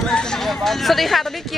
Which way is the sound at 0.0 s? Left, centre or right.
Centre.